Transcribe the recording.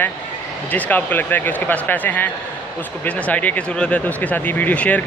जिसका आपको लगता है कि उसके पास पैसे हैं, उसको बिज़नेस आइडिया की ज़रूरत है, तो उसके साथ ये वीडियो शेयर।